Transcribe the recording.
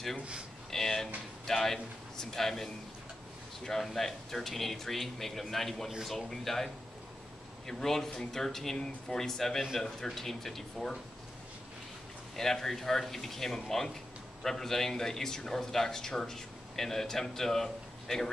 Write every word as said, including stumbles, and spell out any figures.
Two and died sometime in around thirteen eighty-three, making him ninety-one years old when he died. He ruled from thirteen forty-seven to thirteen fifty-four. And after he retired, he became a monk, representing the Eastern Orthodox Church in an attempt to make a